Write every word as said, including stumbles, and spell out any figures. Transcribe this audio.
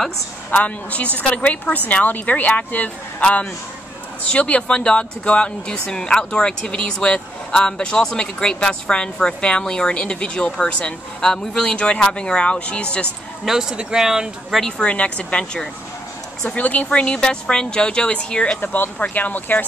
Um, she's just got a great personality, very active. Um, she'll be a fun dog to go out and do some outdoor activities with, um, but she'll also make a great best friend for a family or an individual person. Um, we've really enjoyed having her out. She's just nose to the ground, ready for her next adventure. So if you're looking for a new best friend, JoJo is here at the Baldwin Park Animal Care